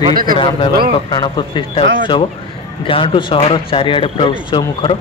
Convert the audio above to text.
ରାମଲାଲାଙ୍କ ପ୍ରାଣ ପ୍ରତିଷ୍ଠା ଉତ୍ସବ। ଗାଁଠୁ ସହର ଚାରିଆଡ଼େ ପୁରା ଉତ୍ସବ ମୁଖର।